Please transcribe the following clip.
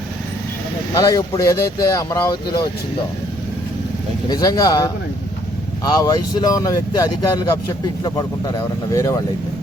అలాగే ఇప్పుడు ఏదైతే అమరావతిలో వచ్చిందో, నిజంగా ఆ వయసులో ఉన్న వ్యక్తి అధికారులకు అప్పచెప్పి ఇంట్లో పడుకుంటారు ఎవరన్నా వేరే వాళ్ళు అయితే.